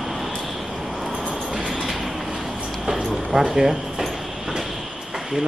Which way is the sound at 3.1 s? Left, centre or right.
Centre.